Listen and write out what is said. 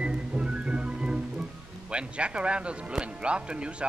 When jacarandas bloom in Grafton, New South